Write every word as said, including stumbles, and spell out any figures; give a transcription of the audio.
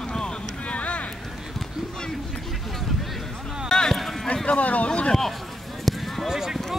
Ej, prawa, uderz!